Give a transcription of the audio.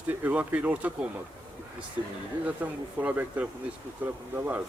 İşte ÖVP ile ortak olmak istemiydi. Zaten bu Vorarlberg tarafında, İsviçre tarafında vardı.